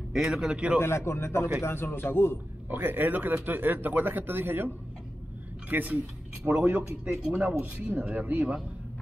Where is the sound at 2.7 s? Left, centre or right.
Right; by 7.3 s centre.